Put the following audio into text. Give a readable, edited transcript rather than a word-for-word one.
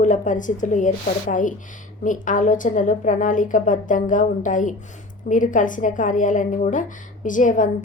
పరిస్థితులు ఏర్పడతాయి. మీ ఆలోచనలు ప్రణాళికబద్ధంగా ఉంటాయి. మీరు కలిసిన కార్యాలన్నీ కూడా విజయవంతం.